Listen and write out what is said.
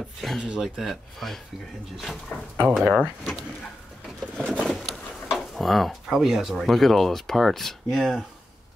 Hinges like that, 5-finger hinges. Oh, they are? Wow. Probably has the right. Look at all those parts. Yeah.